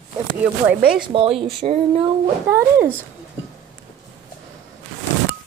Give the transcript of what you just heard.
If you play baseball, you sure know what that is.